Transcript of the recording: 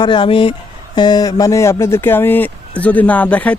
আমি মানে আপনাদেরকে আমি যদি না দেখাই।